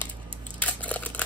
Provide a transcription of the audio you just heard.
(no speech)